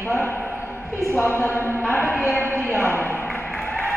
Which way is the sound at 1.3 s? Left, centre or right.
Left.